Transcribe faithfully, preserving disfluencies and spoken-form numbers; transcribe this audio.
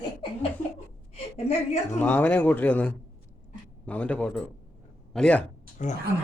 എന്നെ വിയർത്തു. മാമനെയും കൂട്ടി ഒന്ന്, മാമന്റെ ഫോട്ടോ അളിയാ.